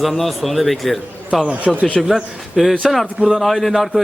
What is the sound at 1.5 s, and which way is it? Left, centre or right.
Speech, right.